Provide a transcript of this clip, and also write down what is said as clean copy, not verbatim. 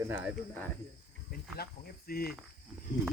เป็นหายเป็นหาย เป็นที่รักของ FC.